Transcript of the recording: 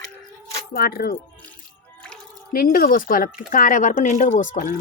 Water నిండుగా పోసుకోవాలి, కారే వరకు నిండుగా పోసుకోవాలి.